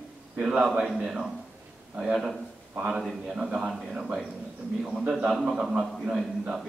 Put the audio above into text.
පෙරලා බයින්න යනවා. එයාට පහර දෙන්න යනවා, ගහන්න යනවා, බයින්න යනවා. මේක හොඳ ධර්ම කරුණක් තියෙනවා. ඒ හින්දා.